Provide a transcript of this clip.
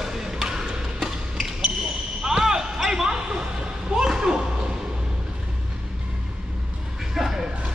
Ah, ai masuk. Bodoh.